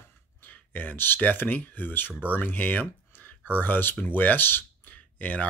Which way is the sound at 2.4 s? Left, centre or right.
Left.